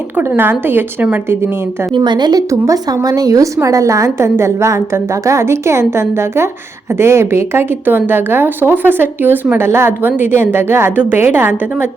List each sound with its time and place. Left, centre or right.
0.2 s speech: right
2.0 s a woman's voice: right
2.5 s a woman's voice: right